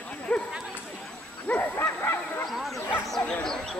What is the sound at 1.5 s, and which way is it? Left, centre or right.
Speech, left.